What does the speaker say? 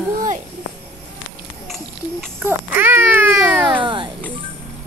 Buat. Tingkap tertinggal.